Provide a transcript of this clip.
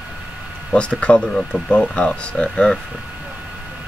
What's the color of the boathouse at Hereford?